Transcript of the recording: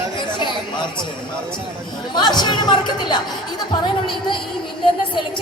തീർച്ചയായും. മാർച്ച് 7 മറക്കത്തില്ല. ഇത് പറയാനുള്ള, ഇത് ഈ വിന്നറിനെ സെലക്ട്.